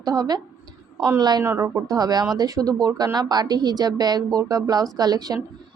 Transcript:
হবে, online order করতে হবে। আমাদের শুধু বোরকা না, পার্টি হিজাব, ব্যাগ, বোরকা, ব্লাউজ কালেকশন।